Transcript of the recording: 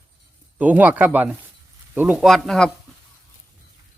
ตัวหวกครับบัดนี้ตัวลูกออดนะครับ